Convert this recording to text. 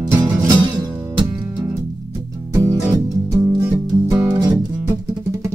(no speech)